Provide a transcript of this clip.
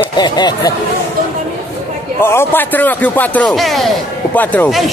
Ó o patrão aqui, o patrão. O patrão.